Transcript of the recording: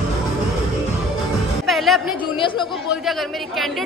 पहले अपने जूनियर्स लोगों को बोल दिया, अगर मेरी कैंडिड।